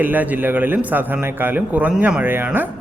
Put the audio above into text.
എല്ലാ ജില്ലകളിലും സാധാരണയെക്കാളും കുറഞ്ഞ മഴയാണ്.